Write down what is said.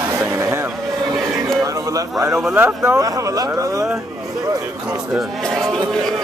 Singing to him. Right over left. Right over left, though. Right over left. Right over left. Yeah.